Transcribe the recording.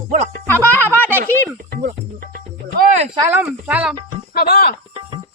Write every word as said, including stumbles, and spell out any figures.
ব'লক। হ'ব হ'ব, দেখিম। ব'লক। ঐ, চাই ল'ম, চাই ল'ম। হ'ব।